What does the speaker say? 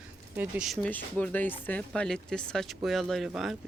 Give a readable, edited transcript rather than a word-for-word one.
Ve düşmüş. Burada ise paletli saç boyaları var.